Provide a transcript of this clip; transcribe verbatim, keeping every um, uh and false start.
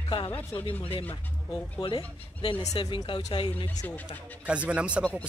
Kaaba toli mulema, okole, then saving culture yino ekyuka. Kazibwe namusabako ku.